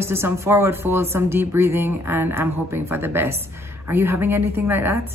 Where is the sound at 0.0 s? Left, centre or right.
Centre.